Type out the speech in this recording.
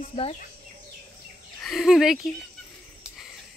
इस बार। देखिए।